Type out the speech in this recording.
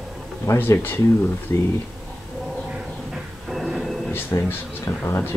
Why is there two of these things? It's kind of odd.